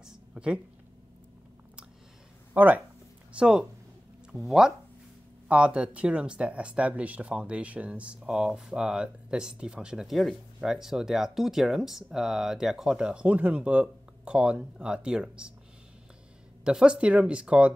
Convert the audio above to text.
Okay. All right. So what are the theorems that establish the foundations of density functional theory, right? So there are two theorems. They are called the Hohenberg-Kohn theorems. The first theorem is called